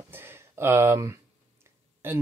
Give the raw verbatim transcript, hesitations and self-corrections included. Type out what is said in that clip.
Um, and